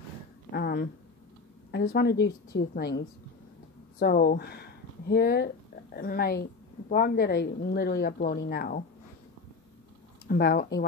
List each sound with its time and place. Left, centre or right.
0.5 s a sound: left
1.7 s speech: left
10.2 s speech: left